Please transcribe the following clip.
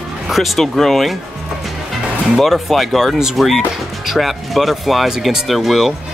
Crystal growing. Butterfly gardens where you trap butterflies against their will.